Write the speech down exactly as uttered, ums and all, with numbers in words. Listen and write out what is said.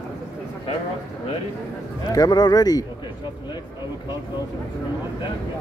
Camera ready? Camera ready. Okay, just relax. I will count down to three and then.